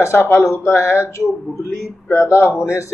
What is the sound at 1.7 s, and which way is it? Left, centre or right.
Speech, left.